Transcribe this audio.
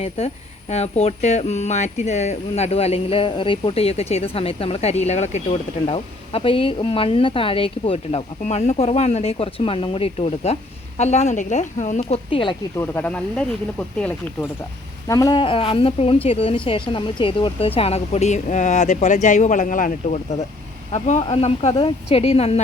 സമയത്ത് പോട്ട് മാറ്റി നടുക അല്ലെങ്കിൽ റീപോട്ട് ചെയ്യുകയൊക്കെ ചെയ്ത സമയത്ത് നമ്മൾ കരിയിലകളൊക്കെ ഇട്ട് കൊടുത്തിട്ടുണ്ടാവും. അപ്പോൾ ഈ മണ്ണ് താഴേക്ക് പോയിട്ടുണ്ടാവും. അപ്പോൾ മണ്ണ് കുറവാണെന്നുണ്ടെങ്കിൽ കുറച്ച് മണ്ണും കൂടി ഇട്ട് കൊടുക്കുക. അല്ലാന്നുണ്ടെങ്കിൽ ഒന്ന് കൊത്തി ഇളക്കി ഇട്ട് കൊടുക്കുക കേട്ടോ. നല്ല രീതിയിൽ കൊത്തി ഇളക്കി ഇട്ട് കൊടുക്കുക. നമ്മൾ അന്ന് പ്രൂൺ ചെയ്തതിന് ശേഷം നമ്മൾ ചെയ്ത് കൊടുത്തത് ചാണകപ്പൊടി, അതേപോലെ ജൈവ വളങ്ങളാണ് ഇട്ട് കൊടുത്തത്. അപ്പോൾ നമുക്കത് ചെടി നന്നായി.